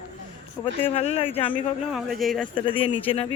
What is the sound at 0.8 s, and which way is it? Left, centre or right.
Speech, left.